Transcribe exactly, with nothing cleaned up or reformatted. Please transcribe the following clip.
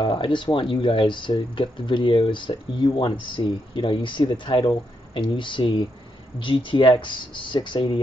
Uh, I just want you guys to get the videos that you want to see. You know, you see the title and you see G T X six eighty.